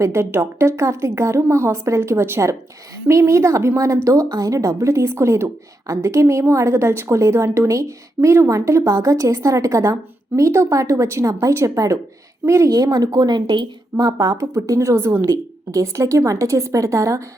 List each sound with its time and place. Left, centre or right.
0.0 s speech: right
12.7 s speech: right
14.0 s speech: right